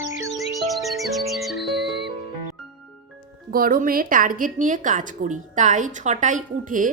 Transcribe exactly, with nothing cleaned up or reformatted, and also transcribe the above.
গরমে টার্গেট নিয়ে কাজ করি, তাই ছটায় উঠে।